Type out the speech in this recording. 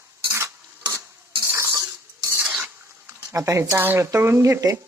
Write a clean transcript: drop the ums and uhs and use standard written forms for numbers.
आता हे चांगलं तळून घेते.